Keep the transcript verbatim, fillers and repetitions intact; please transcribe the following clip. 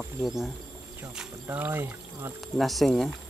ទៀតណា ចប់បដ ாய் អត់ Nothing ណា។